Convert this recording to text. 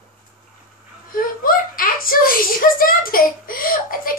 What actually just happened? I think